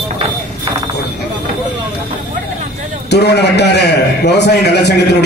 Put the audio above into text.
துருவன வட்டார விவசாய நல சங்கத்தினுடைய.